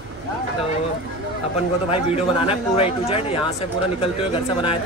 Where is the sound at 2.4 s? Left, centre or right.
Centre.